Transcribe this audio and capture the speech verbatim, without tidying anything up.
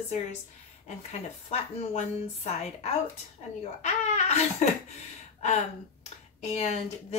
Scissors and kind of flatten one side out, and you go, ah! um, and then